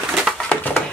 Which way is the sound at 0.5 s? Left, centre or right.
Left.